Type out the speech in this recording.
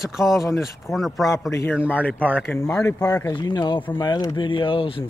Calls on this corner property here in Marlay Park. And Marlay Park, as you know from my other videos and